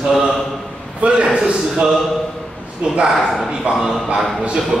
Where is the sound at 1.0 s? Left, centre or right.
Right.